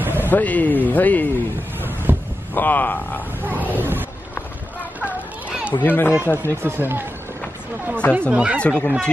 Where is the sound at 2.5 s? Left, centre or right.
Left.